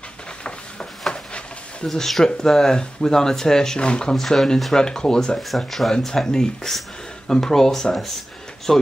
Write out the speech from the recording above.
There's a strip there with annotation on concerning thread colours, etc. and techniques and process. So